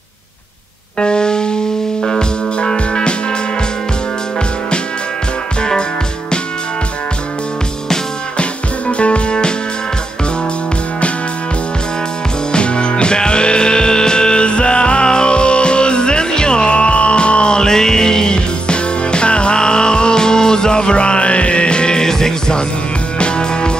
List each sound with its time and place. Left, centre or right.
0.9 s music: left
5.6 s music: left
8.4 s music: left
12.5 s music: left